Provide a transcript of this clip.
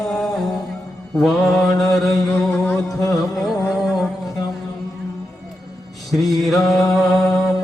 वानरयूथमुख्यं Shriram.